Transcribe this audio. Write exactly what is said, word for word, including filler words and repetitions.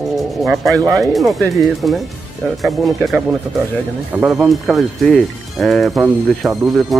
O, o rapaz lá e não teve êxito, né? Acabou no que acabou nessa tragédia, né? Agora vamos esclarecer, é, para não deixar dúvida, com